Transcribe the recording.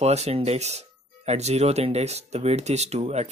First index, at 0th index the width is 2, at